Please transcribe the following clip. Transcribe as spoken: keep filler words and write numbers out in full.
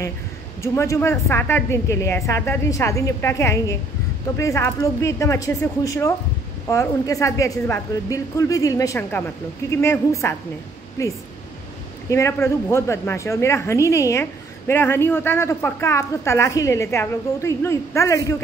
हैं। जुम्मा जुम्मा सात आठ दिन के लिए आए, सात आठ दिन शादी निपटा के आएंगे। तो प्लीज़ आप लोग भी एकदम अच्छे से खुश रहो और उनके साथ भी अच्छे से बात करो, बिल्कुल भी दिल में शंका मत लो, क्योंकि मैं हूँ साथ में। प्लीज़। ये मेरा प्रदू बहुत बदमाश है और मेरा हनी नहीं है, मेरा हनी होता ना तो पक्का आप तो तलाक ही ले लेते आप लोग। तो, तो इतना इतना लड़कियों के।